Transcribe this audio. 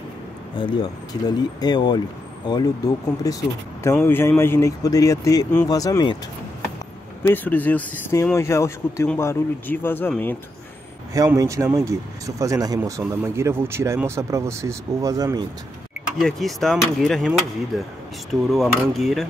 Ali, ó, aquilo ali é óleo, óleo do compressor. Então eu já imaginei que poderia ter um vazamento. Pressurizei o sistema, já escutei um barulho de vazamento realmente na mangueira. Estou fazendo a remoção da mangueira, vou tirar e mostrar para vocês o vazamento. E aqui está a mangueira removida. Estourou a mangueira.